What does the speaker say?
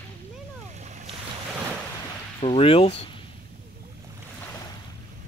For reals?